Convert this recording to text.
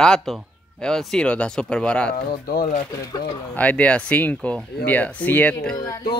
Barato. El Ciro está súper barato. A $2, $3. Hay de a 5, de a 7.